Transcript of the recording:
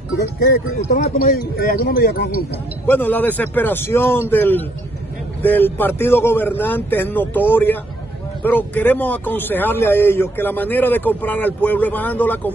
¿Usted va a tomar alguna medida conjunta? Bueno, la desesperación del partido gobernante es notoria, pero queremos aconsejarle a ellos que la manera de comprar al pueblo es bajando la comida.